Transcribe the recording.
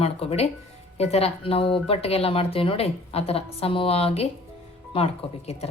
ಮಾಡ್ಕೋಬೇಡಿ. ಈ ಥರ ನಾವು ಒಬ್ಬಟ್ಟಿಗೆಲ್ಲ ಮಾಡ್ತೀವಿ ನೋಡಿ, ಆ ಥರ ಸಮವಾಗಿ ಮಾಡ್ಕೋಬೇಕು ಈ ಥರ.